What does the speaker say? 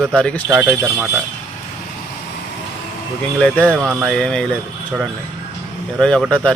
తారీఖు స్టార్ట్ అవుతుంది అనమాట. బుకింగ్లు అయితే మొన్న ఏం వేయలేదు చూడండి. 21వ తారీఖు.